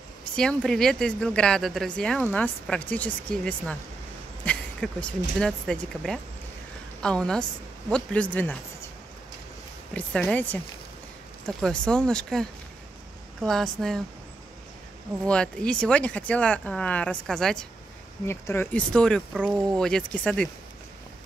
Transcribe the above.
Всем привет из Белграда, друзья! У нас практически весна. Какой сегодня 12 декабря, а у нас вот плюс 12. Представляете? Такое солнышко классное. Вот. И сегодня хотела рассказать некоторую историю про детские сады.